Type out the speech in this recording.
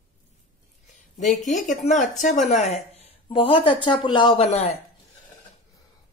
देखिए कितना अच्छा बना है, बहुत अच्छा पुलाव बना है।